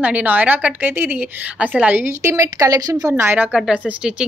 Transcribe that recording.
అండి. నాయరా కట్కి అయితే ఇది అసలు ultimate collection for Naira cut dresses stitching.